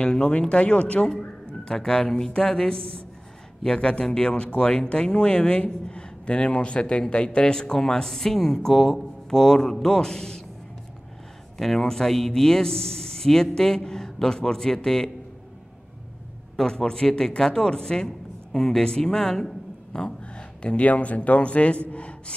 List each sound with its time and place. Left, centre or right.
0.0 s speech: left
11.5 s speech: centre
16.5 s a man's voice: centre; by 22.1 s left